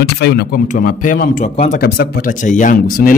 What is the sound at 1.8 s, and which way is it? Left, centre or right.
Speech, left.